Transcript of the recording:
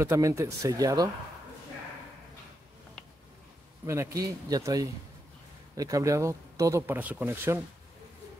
Completamente sellado. Ven aquí, ya trae el cableado, todo para su conexión.